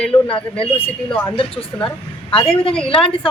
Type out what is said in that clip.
నెల్లూరు సిటీలో అందరూ చూస్తున్నారు. అదేవిధంగా ఇలాంటి